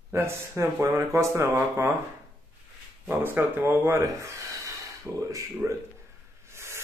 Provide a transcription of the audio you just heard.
Ne, nemam pojma, nek ostane ovako, a? Malo skratim ovo gore. Ovo je red.